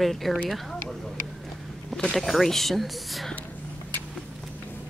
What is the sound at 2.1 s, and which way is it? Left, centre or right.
Speech, centre.